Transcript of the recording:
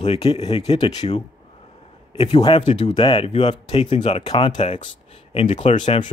Hitachiou. If you have to do that, if you have to take things out of context and declare Samson